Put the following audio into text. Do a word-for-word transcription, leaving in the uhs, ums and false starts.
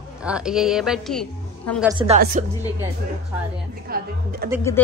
आ, ये ये बैठी, हम घर से दाल सब्जी लेके आए थे, वो खा रहे हैं। दिखा दे। देख।